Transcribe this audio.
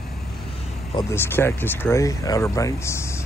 On this cactus gray Outer Banks.